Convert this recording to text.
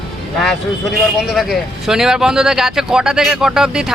হ্যাঁ, শনিবার বন্ধ থাকে। শনিবার বন্ধ থাকে। আচ্ছা, কটা থেকে কটা অবধি?